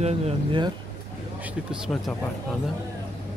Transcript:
En önemli yer işte Kısmet Apartmanı.